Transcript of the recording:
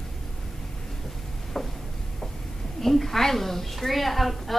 Ankylo, straight out